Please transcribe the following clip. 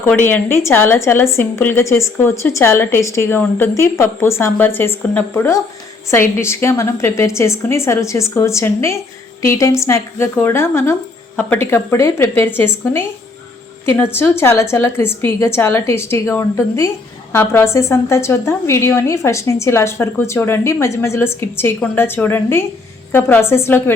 పకోడీ అండి. చాలా చాలా సింపుల్గా చేసుకోవచ్చు, చాలా టేస్టీగా ఉంటుంది. పప్పు సాంబార్ చేసుకున్నప్పుడు సైడ్ డిష్గా మనం ప్రిపేర్ చేసుకుని సర్వ్ చేసుకోవచ్చండి. టీ టైం స్నాక్గా కూడా మనం అప్పటికప్పుడే ప్రిపేర్ చేసుకుని తినొచ్చు. చాలా చాలా క్రిస్పీగా చాలా టేస్టీగా ఉంటుంది. ఆ ప్రాసెస్ అంతా చూద్దాం. వీడియోని ఫస్ట్ నుంచి లాస్ట్ వరకు చూడండి, మధ్య మధ్యలో స్కిప్ చేయకుండా చూడండి. ఇక ప్రాసెస్లోకి.